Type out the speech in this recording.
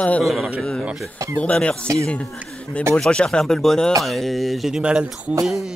Ça va marcher, ça va marcher. Bon bah merci. Mais bon, je recherche un peu le bonheur et j'ai du mal à le trouver.